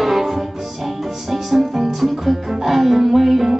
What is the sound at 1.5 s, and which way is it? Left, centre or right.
Music, centre.